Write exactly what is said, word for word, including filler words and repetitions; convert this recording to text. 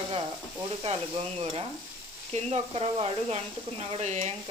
బాగా ఉడకాలి గోంగూర. కింద ఒక్కరవ అడుగు అంటుకున్నా కూడా ఏం.